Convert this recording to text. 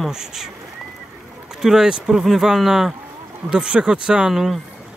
Która jest porównywalna do wszechoceanu.